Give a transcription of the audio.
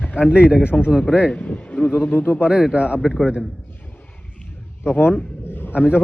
Kindly এটাকে সংশোধন করে যত দ্রুত পারেন এটা আপডেট করে দেন। তখন আমি যখন